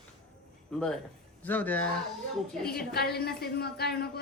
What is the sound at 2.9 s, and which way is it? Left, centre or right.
Speech, left.